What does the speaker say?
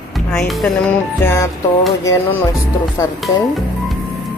Ahí tenemos ya todo lleno nuestro sartén.